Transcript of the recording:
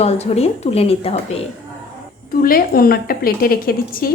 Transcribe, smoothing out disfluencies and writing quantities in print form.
জল ঝরিয়ে তুলে নিতে হবে। তুলে অন্য একটা প্লেটে রেখে দিচ্ছি।